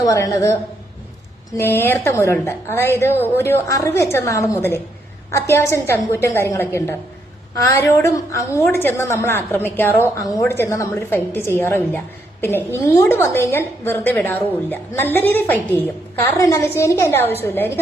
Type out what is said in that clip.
പറയണത് നേരത്തെ മുതലുണ്ട്. അതായത് ഒരു അറിവ് വെച്ച നാൾ മുതൽ അത്യാവശ്യം ചങ്കൂറ്റം കാര്യങ്ങളൊക്കെ ഉണ്ട്. ആരോടും അങ്ങോട്ട് ചെന്ന് നമ്മൾ ആക്രമിക്കാറോ അങ്ങോട്ട് ചെന്ന് നമ്മളൊരു ഫൈറ്റ് ചെയ്യാറോ ഇല്ല. പിന്നെ ഇങ്ങോട്ട് വന്നു കഴിഞ്ഞാൽ വെറുതെ വിടാറുമില്ല. നല്ല രീതിയിൽ ഫൈറ്റ് ചെയ്യും. കാരണം എന്താണെന്ന് വെച്ചാൽ എനിക്ക് അതിന്റെ ആവശ്യമില്ല. എനിക്ക്.